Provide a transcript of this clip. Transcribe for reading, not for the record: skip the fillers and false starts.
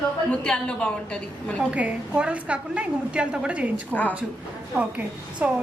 ముత్యాల్లో బాగుంటది మనకి. Okay, corals కాకుండా ఇంక ముత్యాలతో కూడా చేయించుకోవచ్చు. Okay, so.